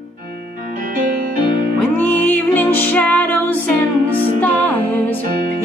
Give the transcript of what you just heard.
When the evening shadows and the stars appear.